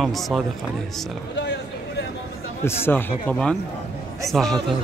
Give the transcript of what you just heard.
الصادق عليه السلام. في الساحة طبعا، ساحة.